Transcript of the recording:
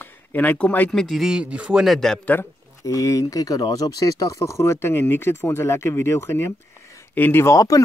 En hy kom uit met hierdie die foon adapter. En kyk, daar's op 60 vergroting en Niks het vir ons 'n lekker video geneem. En die wapen.